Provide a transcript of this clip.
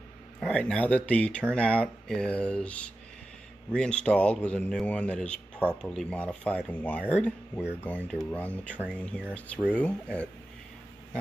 All right, now that the turnout is reinstalled with a new one that is properly modified and wired, we're going to run the train here through at